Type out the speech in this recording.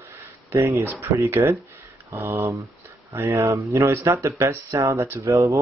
thing is pretty good. You know, it's not the best sound that's available.